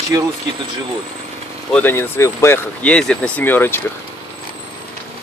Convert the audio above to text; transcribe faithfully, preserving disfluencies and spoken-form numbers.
Русские тут живут. Вот они на своих бэхах ездят, на семерочках.